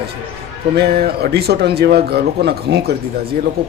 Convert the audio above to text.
છે. તો મેં 250 ટન જેવા લોકોના ઘઉં કરી દીધા, જે લોકો.